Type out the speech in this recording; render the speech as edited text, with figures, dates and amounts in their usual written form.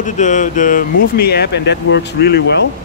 The MuvMi app, and that works really well.